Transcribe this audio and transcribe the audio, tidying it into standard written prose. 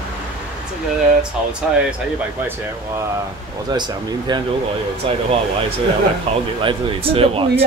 这个炒菜才100块钱，哇！我在想，明天如果有在的话，我还是要来跑你来这里吃。